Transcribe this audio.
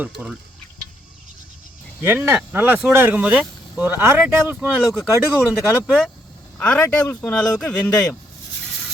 ஒரு பொருள். எண்ணெய் நல்லா சூடாக இருக்கும்போது ஒரு அரை டேபிள் ஸ்பூன் அளவுக்கு கடுகு உளுந்து கலப்பு, அரை டேபிள் ஸ்பூன் அளவுக்கு வெந்தயம்.